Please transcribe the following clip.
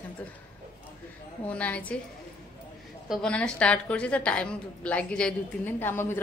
Moon ଆଣିଛି ତ ବନାନା start କରୁଛି, ତ ଟାଇମ୍ ଲାଗିଯାଏ 2-3 ଦିନ। ଆମ ଭିତରେ।